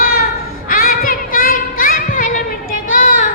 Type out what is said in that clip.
आज हे काय काय पाहायला मिळते ग?